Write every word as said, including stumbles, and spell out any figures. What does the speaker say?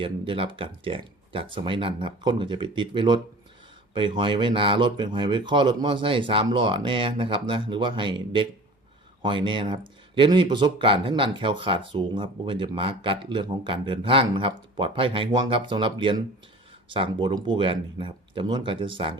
ยญได้รับการแจกจากสมัยนั้นนะครับ คนก็จะไปติดไว้รถ ไปห้อยไว้หน้ารถไปห้อยไว้ข้อรถมอเตอร์ไซค์สามล้อแน่นะครับนะหรือว่าให้เด็ก ห้อยแน่นะครับเหรียญนี้มีประสบการณ์ทั้งด้านแคล้วคลาดสูงครับบ่เป็นจะหมากัดเรื่องของการเดินทางนะครับ ปลอดภัยหายห่วงครับสำหรับเหรียญ สร้างโบสถ์หลวงปู่แหวนนี่นะครับจำนวนการจะสร้าง